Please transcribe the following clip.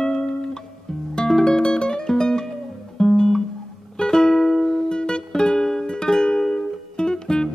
(no speech)